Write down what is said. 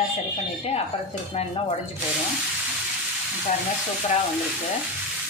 சரி பண்ணிவிட்டு அப்புறம் திருப்பினா இன்னும் உடஞ்சி போயிடும். பாருங்கள், சூப்பராக வந்திருக்கு.